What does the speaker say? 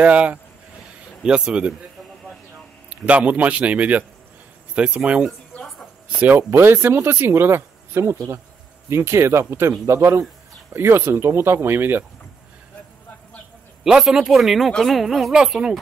Ia să vedem. Da, mut mașina imediat. Stai să mai iau. Să iau. Băi, se mută singură, da. Se mută, da. Din cheie, da, putem. Dar doar eu sunt, o mut acum, imediat. Lasă-o, nu porni, nu, că nu, nu, lasă-o, nu.